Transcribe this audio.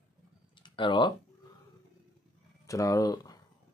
အဲ့တော့ကျွန်တော်တို့